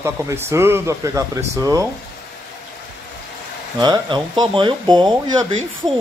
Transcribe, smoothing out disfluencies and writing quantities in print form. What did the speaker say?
Tá começando a pegar pressão, né? É um tamanho bom e é bem fundo.